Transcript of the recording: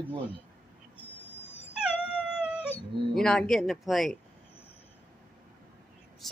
Wasn't it? You're not getting a plate.